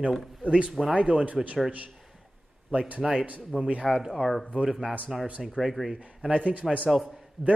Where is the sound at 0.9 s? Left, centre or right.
Right.